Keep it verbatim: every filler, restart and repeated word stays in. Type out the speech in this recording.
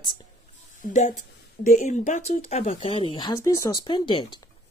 That the embattled Abba Kyari has been suspended.